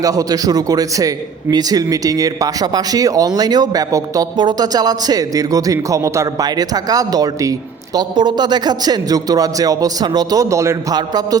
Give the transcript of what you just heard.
হতে শুরু করেছে। মিছিল মিটিংয়ের পাশাপাশি অনলাইনেও ব্যাপক তৎপরতা চালাচ্ছে দীর্ঘদিন ক্ষমতার বাইরে থাকা দলটি। তৎপরতা দেখাচ্ছেন যুক্তরাজ্যে অবস্থানরত দলের ভারপ্রাপ্ত।